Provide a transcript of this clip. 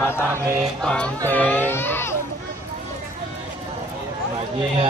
Vata me bhante. Mayā.